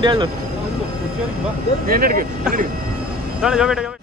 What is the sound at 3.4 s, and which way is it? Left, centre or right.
Speech, centre.